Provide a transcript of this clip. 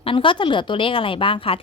มันก็จะเหลือตัวเลขอะไรบ้างคะ